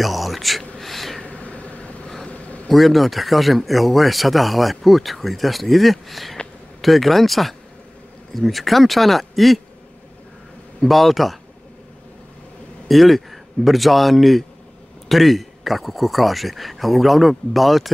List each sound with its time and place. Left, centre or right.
0.0 s speech: centre
0.7 s a sound: centre
1.2 s vehicle: left
2.0 s vehicle: centre
2.7 s speech: centre
10.8 s speech: centre
12.8 s a man's voice: centre